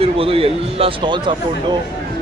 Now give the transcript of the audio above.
ಇರ್ಬೋದು, ಎಲ್ಲ ಸ್ಟಾಲ್ಸ್ ಹಾಕೊಂಡು.